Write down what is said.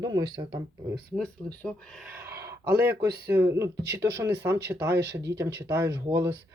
Задумуєшся, там смисл і все. Але якось, ну, чи то, що не сам читаєш, а дітям читаєш голос.